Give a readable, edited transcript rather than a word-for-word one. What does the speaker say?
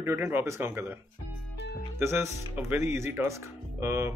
Deodorant वापस काम कर रहा है। This is a very easy task.